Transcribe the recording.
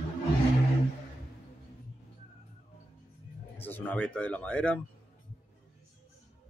Esa es una veta de la madera.